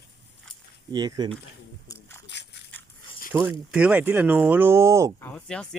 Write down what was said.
เยขึ้น ถือไว้ติละหนูลูก เอาเสียวเสี